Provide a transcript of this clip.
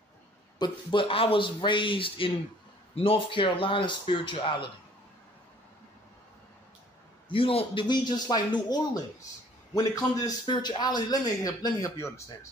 But I was raised in North Carolina spirituality. You don't, we just like New Orleans. When it comes to this spirituality, let me help you understand.